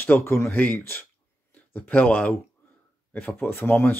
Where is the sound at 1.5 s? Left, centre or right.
Left.